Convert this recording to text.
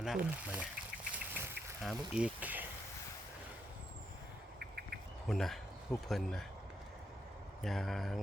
ละ มาเนี่ย หาเบิ่งอีก พุ้นน่ะ ผู้เพิ่นน่ะ ย่า